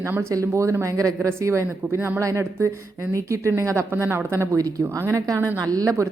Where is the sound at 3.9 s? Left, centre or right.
Right.